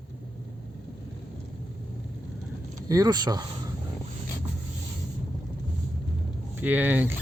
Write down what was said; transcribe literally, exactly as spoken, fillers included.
I rusza. Pięknie.